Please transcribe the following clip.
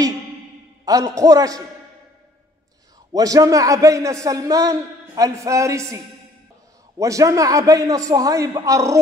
القرشي، وجمع بين سلمان الفارسي، وجمع بين صهيب.